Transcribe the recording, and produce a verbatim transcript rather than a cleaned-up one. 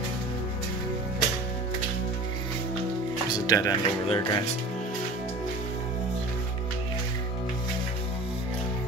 There's a dead end over there, guys.